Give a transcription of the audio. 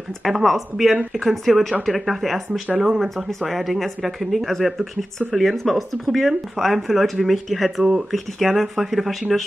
Ihr könnt es einfach mal ausprobieren. Ihr könnt es theoretisch auch direkt nach der ersten Bestellung, wenn es auch nicht so euer Ding ist, wieder kündigen. Also ihr habt wirklich nichts zu verlieren, es mal auszuprobieren. Und vor allem für Leute wie mich, die halt so richtig gerne voll viele verschiedene